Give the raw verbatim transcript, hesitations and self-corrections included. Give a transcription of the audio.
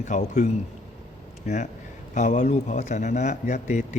เขาพึง นะภาวะรูปภาวะสานะยะเตติ